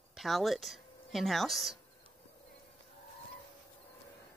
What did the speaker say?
Pallet hen house.